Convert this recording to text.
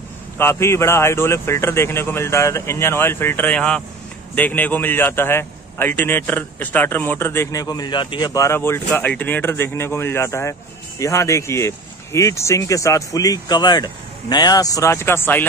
काफ़ी बड़ा hydraulic filter देखने को मिलता है, engine oil filter यहाँ देखने को मिल जाता है, alternator starter motor देखने को मिल जाती है, 12 वोल्ट का अल्टरनेटर देखने को मिल जाता है। यहाँ देखिए हीट सिंक के साथ फुली कवर्ड नया स्वराज का साइलेंसर।